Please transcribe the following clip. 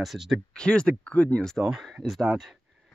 Message. Here's the good news though, is that